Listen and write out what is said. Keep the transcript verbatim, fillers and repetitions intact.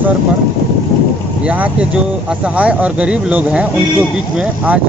अवसर पर यहाँ के जो असहाय और गरीब लोग हैं उनको बीच में आज।